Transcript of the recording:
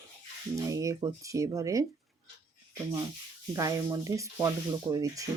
ইয়ে করছি, এবারে তোমার গায়ের মধ্যে স্পটগুলো করে দিচ্ছি।